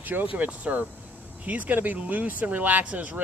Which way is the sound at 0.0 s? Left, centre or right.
Right.